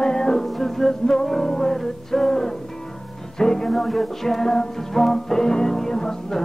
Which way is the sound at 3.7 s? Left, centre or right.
Centre.